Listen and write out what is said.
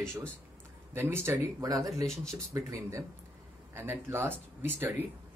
Ratios. Then we studied what are the relationships between them, and at last we studied